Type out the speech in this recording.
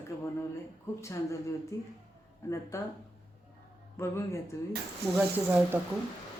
बनवले, खूप छान झाली होती. आणि आता बघून घ्या तुम्ही, मुगाची डाळ टाकून.